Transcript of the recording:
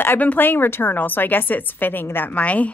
I've been playing Returnal, so I guess it's fitting that my